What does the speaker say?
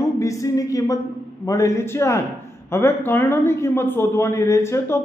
બીસીની કિંમત મળેલી છે 8. હવે કર્ણની કિંમત શોધવાની રહે છે. તો